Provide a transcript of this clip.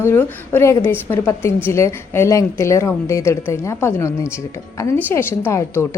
ഒരു ഏകദേശം ഒരു 10 ഇഞ്ചിൽ ലെങ്ത്തിൽ റൗണ്ട് ചെയ്തെടുത്ത് കഴിഞ്ഞാൽ 11 ഇഞ്ച് കിട്ടും. അതിന് ശേഷം താഴത്തോട്ട്